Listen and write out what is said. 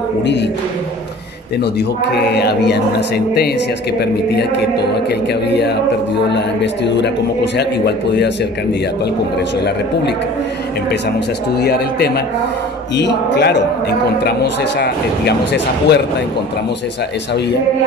Jurídico. Nos dijo que habían unas sentencias que permitían que todo aquel que había perdido la investidura como concejal igual podía ser candidato al Congreso de la República. Empezamos a estudiar el tema y, claro, encontramos esa, digamos, esa puerta, encontramos esa vía.